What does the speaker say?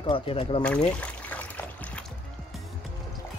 ก็เทใส่กระมังนี้